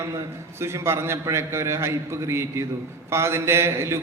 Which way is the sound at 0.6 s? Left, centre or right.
Right.